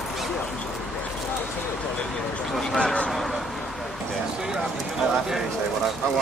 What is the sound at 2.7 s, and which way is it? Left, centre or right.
Speech, left.